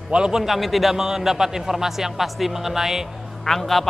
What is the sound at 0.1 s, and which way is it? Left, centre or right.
Speech, right.